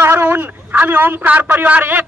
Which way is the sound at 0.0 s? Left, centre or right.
Right.